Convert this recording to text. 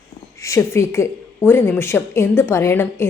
ഷഫീഖ് ഒരു നിമിഷം എന്ത് പറയണം.